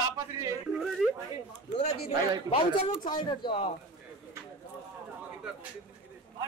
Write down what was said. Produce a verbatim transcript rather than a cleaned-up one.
Bouncer लोग side हट जाओ।